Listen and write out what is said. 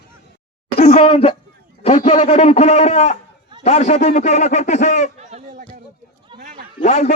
Football academy Kulaura তার সাথে মোকাবেলা করতেছে লাল।